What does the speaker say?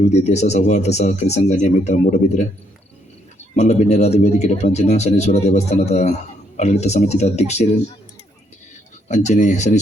ದೇಶ ಸೌಹಾರ್ದ ಸಹಕಾರಿ ಸಂಘ ನಿಯಮಿತ ಮೂಡಬಿದ್ರೆ ಮಲ್ಲ ಬಿನ್ನೆರಾದ ವೇದಿಕೆ ಪಂಚಿನ ಶನೀಶ್ವರ ದೇವಸ್ಥಾನದ ಆಡಳಿತ ಸಮಿತಿಯ ಅಧ್ಯಕ್ಷರು ಅಂಚನೆ.